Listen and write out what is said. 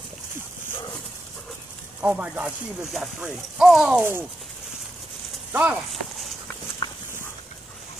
Oh my God, Sheba's got three. Oh! Donna!